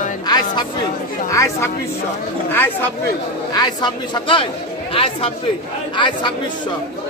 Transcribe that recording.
আয় 26, আয় 2600, আয় 26, আয় 26 27, আয় 26, আয় 2600।